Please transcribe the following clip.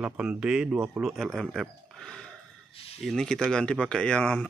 8B20 LMF. Ini kita ganti pakai yang